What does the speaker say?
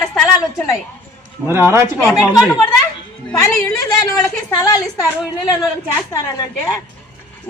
స్థలాలు వచ్చినాయి. మరి అరాచకం అట్లా ఉంది. పెట్టుకోకూడదా? కానీ ఇల్లు లేని వాళ్ళకి స్థలాలు ఇస్తారు, ఇల్లు లేని వాళ్ళకి చేస్తారని అంటే.